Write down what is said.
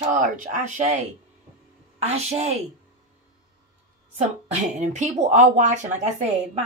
Charge. Ashe. Ashe. And people are watching. Like I said,